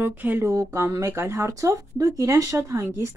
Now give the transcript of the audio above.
նորոգելու կամ մեկ այլ հարցով, դուք իրեն շատ հանգիստ։